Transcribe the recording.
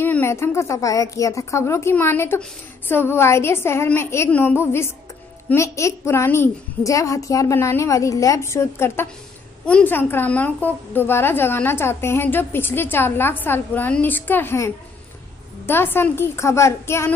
में मैथम का सफाया किया था। खबरों की माने तो साइबेरिया शहर में एक नोवोसिबिर्स्क में एक पुरानी जैव हथियार बनाने वाली लैब शोधकर्ता उन संक्रमणों को दोबारा जगाना चाहते हैं जो पिछले 4 लाख साल पुराने निष्क्रिय हैं। द सन की खबर के।